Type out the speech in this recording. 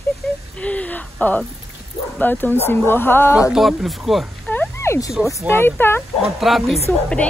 Ó, batomzinho borrado. Ficou top, não ficou? É, gente, gostei, tá? Contratem. Me surpreendi.